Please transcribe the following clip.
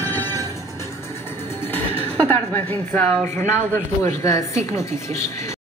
Boa tarde, bem-vindos ao Jornal das Duas da SIC Notícias.